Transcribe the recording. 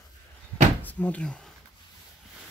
Смотрим.